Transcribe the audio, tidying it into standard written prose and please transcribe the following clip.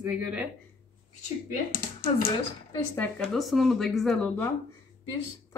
Size göre küçük bir hazır 5 dakikada sunumu da güzel olan bir.